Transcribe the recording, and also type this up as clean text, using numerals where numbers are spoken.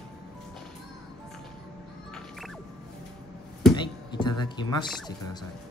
はい、いただきますしてください。